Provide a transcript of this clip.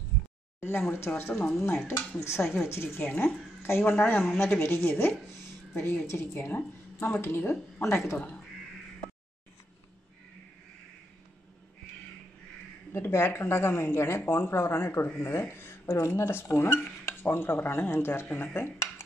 എല്ലാം കൂടി ചേർത്ത് നന്നായിട്ട് മിക്സാക്കി വെച്ചിരിക്കുകയാണ്. കൈ കൊണ്ടാണ് ഞാൻ നന്നായിട്ട് വിരകി വെച്ചിരിക്കുകയാണ്. നമുക്കിനി ഇത് ഉണ്ടാക്കി തുടങ്ങാം. ഇതൊരു ബാറ്റർ ഉണ്ടാക്കാൻ വേണ്ടിയാണ് കോൺഫ്ലവറാണ് ഇട്ട് കൊടുക്കുന്നത്. ഒരു 1.5 സ്പൂണ് കോൺഫ്ലവറാണ് ഞാൻ ചേർക്കുന്നത്.